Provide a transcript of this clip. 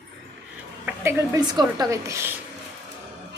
ಬಟ್ಟೆಗಳು ಬೀಳ್ಸ್ಕೊ ಹೊರಟೋಗೈತೆ.